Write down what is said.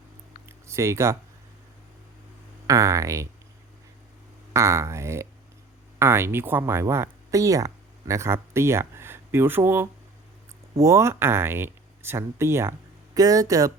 下一个矮矮矮มีความหมายว่าเตี้ยนะครับ เตี้ย比如说我矮ฉันเตี้ย哥哥。